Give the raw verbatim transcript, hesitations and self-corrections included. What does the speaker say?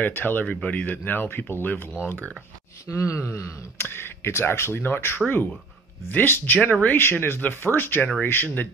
To tell everybody that now people live longer. Hmm. It's actually not true. This generation is the first generation that